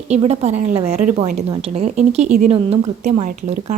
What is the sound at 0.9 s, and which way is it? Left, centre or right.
Speech, right.